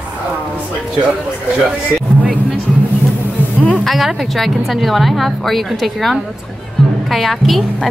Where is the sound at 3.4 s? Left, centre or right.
Left.